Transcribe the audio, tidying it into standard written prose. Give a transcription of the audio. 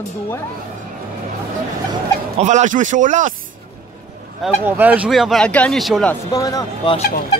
On va la jouer chez Aulas. Eh, gros, on va la jouer, on va la gagner chez Aulas. C'est bon maintenant? Ouais, je pense.